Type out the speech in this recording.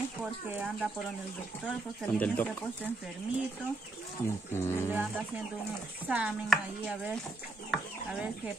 Porque anda por donde el doctor, porque el niño se ha puesto enfermito. Le anda haciendo un examen ahí a ver qué